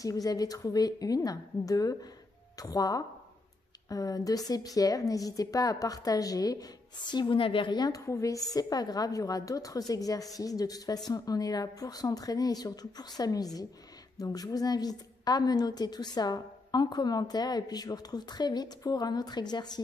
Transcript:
Si vous avez trouvé une, deux, trois de ces pierres, n'hésitez pas à partager. Si vous n'avez rien trouvé, c'est pas grave, il y aura d'autres exercices. De toute façon, on est là pour s'entraîner et surtout pour s'amuser. Donc je vous invite à me noter tout ça en commentaire et puis je vous retrouve très vite pour un autre exercice.